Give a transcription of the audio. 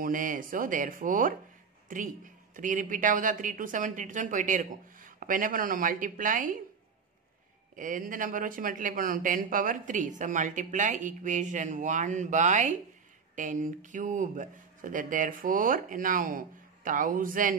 3. So therefore 3 3 repeat ஆகுதா? 3 2 7 3 2 7 போயிட்டே இருக்கும். அப்போ என்ன பண்ணணும்? மல்டிப்ளை, எந்த நம்பர் வச்சு மல்டிப்ளை பண்ணணும்? 10 power 3. So multiply equation 1 by 10 cube. So that therefore என்ன ஆகும்? 1000.